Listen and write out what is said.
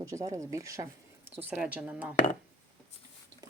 Отже, зараз більше зосереджена на